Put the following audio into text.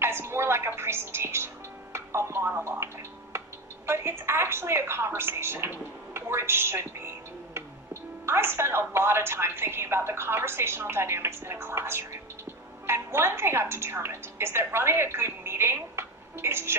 As more like a presentation, a monologue. But it's actually a conversation, or it should be. I spent a lot of time thinking about the conversational dynamics in a classroom. And one thing I've determined is that running a good meeting is just